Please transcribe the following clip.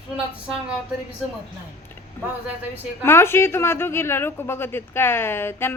सुनाचं सांगावं तरी बी जमत नाही, भावजाचा विषय मावशी, तुम्हाला दोघीला लोक बघत आहेत काय त्यांना.